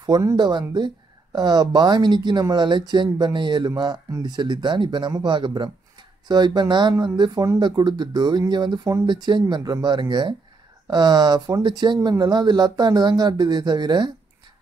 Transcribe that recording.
ஃபொண்டை வந்து பாமினிக்கு நம்மளால் சேஞ்ச் பண்ண இயலுமான்னு சொல்லித்தான் இப்போ நம்ம பார்க்க போகிறோம். ஸோ இப்போ நான் வந்து ஃபொண்டை கொடுத்துட்டு இங்கே வந்து ஃபொண்டை சேஞ்ச் பண்ணுறேன் பாருங்கள். ஃபொண்டை சேஞ்ச் பண்ணாலும் அது லத்தாண்டு தான் காட்டுதே தவிர.